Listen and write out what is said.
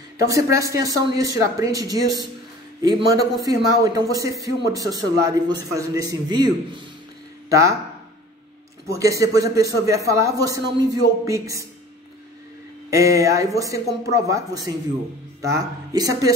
Então você presta atenção nisso, tira print disso e manda confirmar. Ou então você filma do seu celular e você fazendo esse envio, tá? Porque se depois a pessoa vier falar, ah, você não me enviou o Pix, aí você tem como provar que você enviou, tá? E se a pessoa